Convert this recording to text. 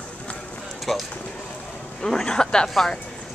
12. We're not that far.